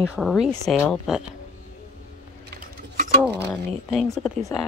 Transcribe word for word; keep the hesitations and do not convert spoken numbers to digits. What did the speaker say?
For resale, but still a lot of neat things. Look at these.